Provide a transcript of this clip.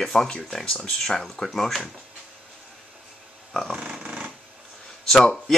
Get funky with things. I'm just trying a quick motion. Uh-oh. So, yeah.